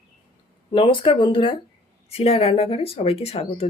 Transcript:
নমস্কার বন্ধুরা, শিলা রান্নাঘরে সবাইকে স্বাগত।